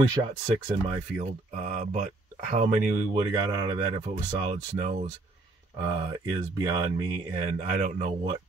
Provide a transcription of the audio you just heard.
We shot 6 in my field, but how many we would have got out of that if it was solid snows is beyond me, and I don't know what